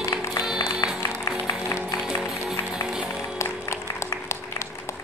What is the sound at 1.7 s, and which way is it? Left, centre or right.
Music, left.